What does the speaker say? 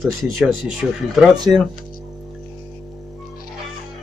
Сейчас еще фильтрация.